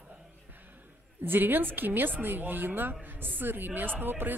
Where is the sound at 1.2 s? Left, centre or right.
Right.